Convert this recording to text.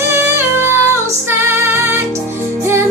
I'll stand.